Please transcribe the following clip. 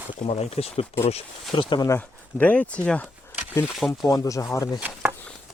Таку маленьку, ще тут поруч. Тут росте в мене дейція, пінк помпон дуже гарний.